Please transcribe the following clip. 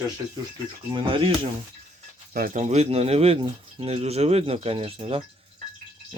Ще цю штучку ми наріжемо. Так, там видно, не видно. Не дуже видно, звісно, да?